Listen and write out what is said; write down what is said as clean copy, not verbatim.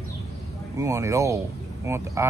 We want it all. We want the